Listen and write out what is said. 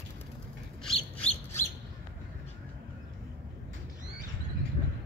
(no speech)